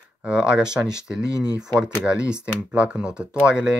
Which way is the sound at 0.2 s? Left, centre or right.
Centre.